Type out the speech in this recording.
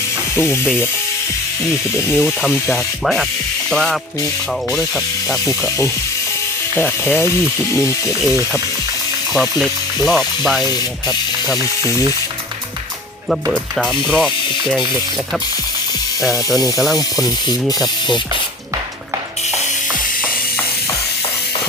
ตู้เบส 21 นิ้วทำจากไม้อัดตราภูเขานะครับตราภูเขา ไม้อัดแท้ 20 มิลเกรด A ครับ ขอบเหล็กรอบใบนะครับทำสี ระเบิด 3 รอบตะแกรงเหล็กนะครับ ตัวนี้กำลังพ่นสีครับผม